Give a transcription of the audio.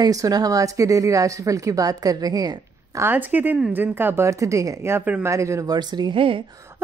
सुना, हम आज के डेली राशिफल की बात कर रहे हैं। आज के दिन जिनका बर्थडे है या फिर मैरिज एनिवर्सरी है।